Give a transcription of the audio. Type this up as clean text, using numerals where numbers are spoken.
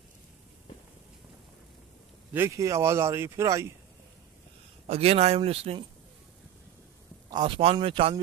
देखिए आवाज़ आ रही, फिर आई। Again I am listening. आसमान में चांद।